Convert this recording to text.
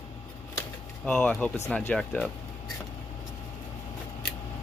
Oh, I hope it's not jacked up.